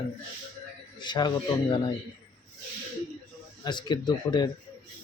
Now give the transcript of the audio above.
স্বাগতম জানাই। আজকের দুপুরের।